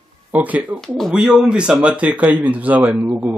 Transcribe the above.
Okay, ubu iyo wumvise amateka y'ibintu byabaye mu bihugu.